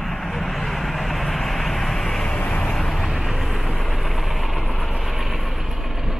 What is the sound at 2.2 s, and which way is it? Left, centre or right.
Vehicle, left.